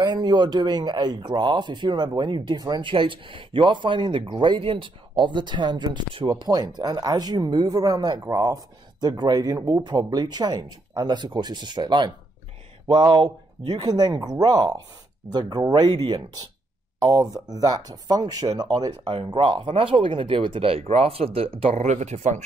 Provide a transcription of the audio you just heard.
When you're doing a graph, if you remember, when you differentiate, you are finding the gradient of the tangent to a point. And as you move around that graph, the gradient will probably change, unless, of course, it's a straight line. Well, you can then graph the gradient of that function on its own graph. And that's what we're going to deal with today, graphs of the derivative function.